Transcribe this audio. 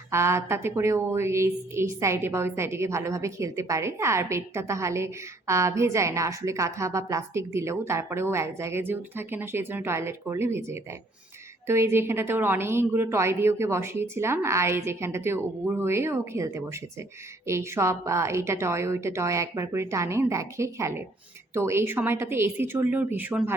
তাতে করে ও এই এই সাইডে বা ওই সাইডে গিয়ে ভালোভাবে খেলতে পারে। আর বেডটা তাহলে ভেজায় না। আসলে কাঁথা বা প্লাস্টিক দিলেও তারপরে ও এক জায়গায় যেহেতু থাকে না, সেই জন্য টয়লেট করলে ভিজিয়ে দেয়। তো এই যে এখানটাতে ওর অনেকগুলো টয় দিয়ে ওকে বসিয়েছিলাম, আর এই যেখানটাতে উবুর হয়ে ও খেলতে বসেছে। এই সব এইটা টয় ওইটা টয় একবার করে টানে, দেখে, খেলে। তো এই সময়টাতে এসি চললে ওর ভীষণ ভালো।